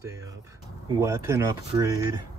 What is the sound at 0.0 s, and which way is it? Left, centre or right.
Speech, centre.